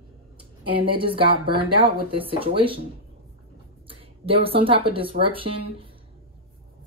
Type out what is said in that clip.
And they just got burned out with this situation. There was some type of disruption.